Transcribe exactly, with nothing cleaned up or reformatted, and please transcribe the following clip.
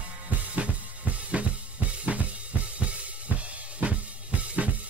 (no speech)